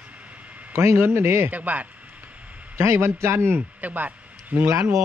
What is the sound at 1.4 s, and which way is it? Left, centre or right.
Speech, right.